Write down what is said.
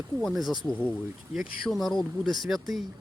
Яку вони заслуговують. Якщо народ буде святий,